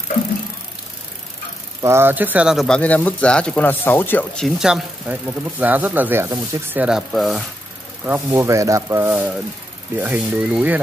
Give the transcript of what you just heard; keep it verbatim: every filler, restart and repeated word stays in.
Và chiếc xe đang được bán cho em mức giá chỉ có là sáu triệu chín trăm. Đấy, một cái mức giá rất là rẻ cho một chiếc xe đạp uh, các bác mua về đạp uh, địa hình đồi núi hay là.